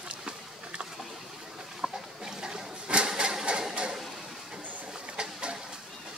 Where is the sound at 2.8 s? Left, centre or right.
Right.